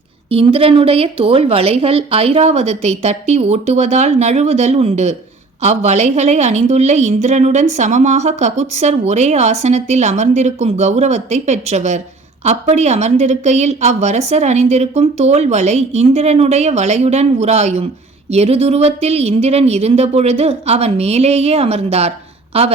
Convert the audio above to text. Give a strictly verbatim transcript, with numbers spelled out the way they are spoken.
இந்திரனுடைய தோள் வளைகள் ஐராவதத்தை தட்டி ஓட்டுவதால் நழுவுதல் உண்டு. அவ்வளைகளை அணிந்துள்ள இந்திரனுடன் சமமாக ககுத்சர் ஒரே ஆசனத்தில் அமர்ந்திருக்கும் கௌரவத்தை பெற்றவர். அப்படி அமர்ந்திருக்கையில் அவ்வரசர் அணிந்திருக்கும் தோள் வளை இந்திரனுடைய வளையுடன் உராயும். எருதுருவத்தில் இந்திரன் இருந்தபொழுது அவன் மேலேயே அமர்ந்தார். அவர்.